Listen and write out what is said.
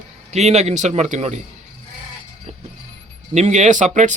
ಕ್ಲೀನಾಗಿ ಇನ್ಸರ್ಟ್ ಮಾಡ್ತೀನಿ ನೋಡಿ. ನಿಮಗೆ ಸಪ್ರೇಟ್.